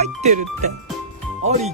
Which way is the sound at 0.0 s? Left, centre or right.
Centre.